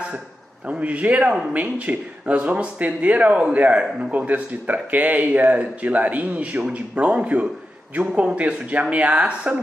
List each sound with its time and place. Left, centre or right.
0.7 s speech: right